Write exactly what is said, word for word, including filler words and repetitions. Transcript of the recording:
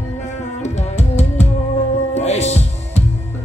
Wes.